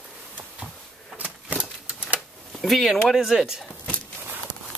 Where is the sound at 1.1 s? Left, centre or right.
Right.